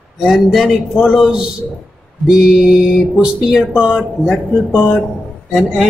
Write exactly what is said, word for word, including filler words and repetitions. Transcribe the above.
And then it follows the posterior part, lateral part, and